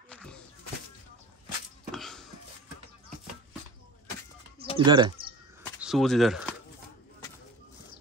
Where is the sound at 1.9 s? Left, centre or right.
Centre.